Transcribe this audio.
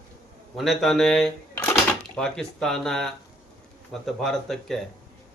ಮೊನ್ನೆ ತಾನೇ ಪಾಕಿಸ್ತಾನ ಮತ್ತು ಭಾರತಕ್ಕೆ.